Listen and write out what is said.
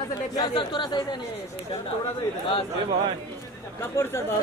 Sir थोड़ा सा इधर नहीं, थोड़ा सा इधर। कपूर सर।